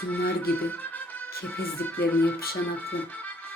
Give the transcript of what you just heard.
Bunlar gibi kepez diplerine yapışan aklım.